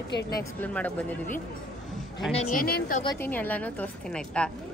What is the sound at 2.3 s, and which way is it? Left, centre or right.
Speech, left.